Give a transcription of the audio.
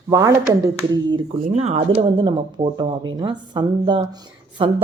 வாழைத்தண்டு திரி இருக்கும் இல்லைங்களா, அதில் வந்து நம்ம போட்டோம் அப்படின்னா.